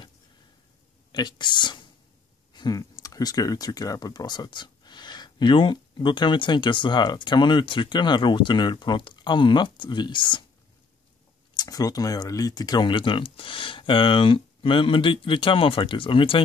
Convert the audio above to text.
X. Hur ska jag uttrycka det här på ett bra sätt? Jo, då kan vi tänka så här att kan man uttrycka den här roten ur på något annat vis? Förlåt om jag gör det lite krångligt nu. Men det kan man faktiskt. Om vi tänker